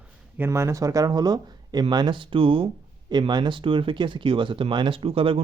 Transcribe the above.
এখানে মাইনাস হওয়ার কারণ হলো এই মাইনাস টু, এই মাইনাস টু এর উপরে কি আছে? কিউব আছে। তো মাইনাস টু কবার গুণ?